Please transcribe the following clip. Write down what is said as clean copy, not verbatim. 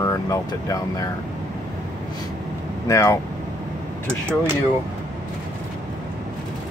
And melt it down there. Now, to show you